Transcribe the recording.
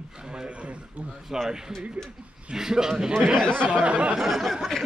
Sorry. Sorry.